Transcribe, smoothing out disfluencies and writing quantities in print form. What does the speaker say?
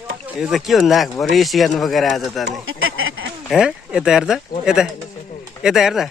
यो त के हो, नाकभरि सिगार्नु बोकेर आएछ त अनि। हे यता हेर त, यता यता हेर न।